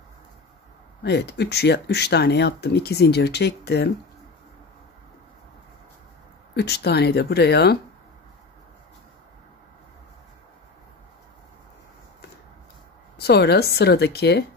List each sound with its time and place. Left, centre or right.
1.0 s speech: left
6.5 s speech: left
13.2 s speech: left